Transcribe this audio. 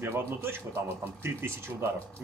В одну точку, там вот там 3000 ударов.